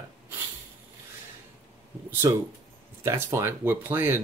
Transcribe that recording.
So that's fine. We're playing.